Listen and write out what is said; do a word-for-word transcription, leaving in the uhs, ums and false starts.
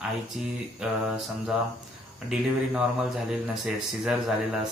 आईची समजा delivery normal झालेली नसेल, सिझर झालेला.